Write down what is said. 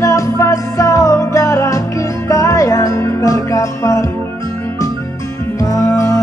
Nafas saudara kita yang terkapar.